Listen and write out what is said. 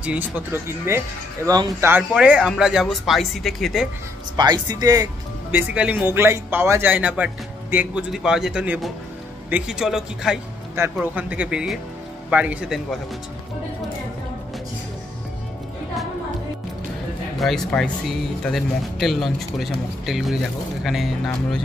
জিনিসপত্র কিনবে এবং তারপরে আমরা যাব স্পাইসিতে খেতে। স্পাইসিতে বেসিক্যালি মোগলাই পাওয়া যায় না, বাট দেখবো যদি পাওয়া যায় তো নেবো। দেখি চলো কি খাই, তারপর ওখান থেকে বেরিয়ে বাড়ি এসে দেন কথা বলছি। গাইস, স্পাইসি তাদের মকটেল লঞ্চ করেছে। মকটেলগুলি দেখো, এখানে নাম রয়েছে।